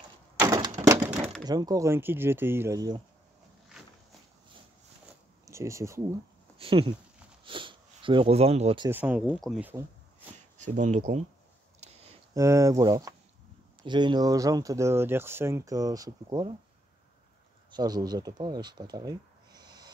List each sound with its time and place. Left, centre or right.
0.4 s a sound: centre
1.4 s speech: centre
3.6 s a sound: centre
5.4 s speech: centre
6.6 s speech: right
8.9 s speech: centre
10.3 s speech: right
12.4 s speech: centre
17.6 s speech: centre